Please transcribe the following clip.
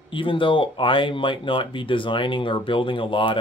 Even though I might not be designing or building a lot